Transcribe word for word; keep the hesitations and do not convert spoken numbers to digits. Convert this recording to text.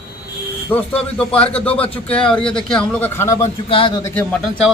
दोस्तों अभी दोपहर के दो बज चुके हैं और ये देखिए हम लोग का खाना बन चुका है। तो देखिए मटन चावल।